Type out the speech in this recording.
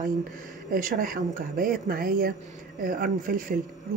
شرايح أو مكعبات، معايا قرن فلفل.